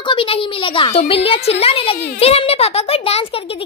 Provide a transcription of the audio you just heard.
को भी नहीं मिलेगा। तो बिल्लियाँ चिल्लाने लगी। फिर हमने पापा को डांस करके।